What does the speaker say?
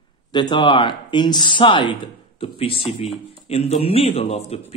that are inside the PCB, in the middle of the